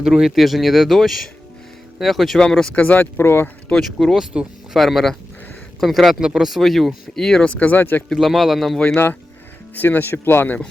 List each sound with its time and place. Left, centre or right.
0.0 s speech: centre
2.7 s speech: left
3.9 s speech: centre
4.8 s speech: centre; by 8.0 s left
8.1 s speech: centre
9.7 s speech: left